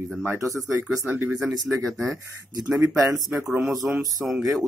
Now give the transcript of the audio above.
Mitosis को equational division इसलिए कहते हैं, जितने भी पेरेंट्स में क्रोमोसोम्स होंगे।